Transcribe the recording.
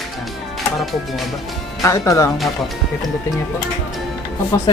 Ayan, para po bumaba. Ah, ito lang. Apo, pipindutin niyo po. Tapos.